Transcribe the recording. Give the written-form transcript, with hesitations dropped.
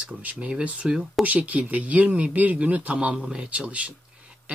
Sıkılmış meyve suyu. O şekilde 21 günü tamamlamaya çalışın.